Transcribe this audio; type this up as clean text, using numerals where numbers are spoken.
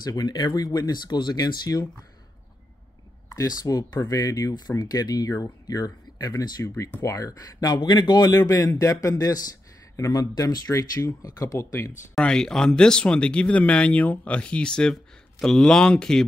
When every witness goes against you, this will prevent you from getting your evidence you require. Now, we're going to go a little bit in depth on this, and I'm going to demonstrate you a couple of things. All right, on this one, they give you the manual, adhesive, the long cable.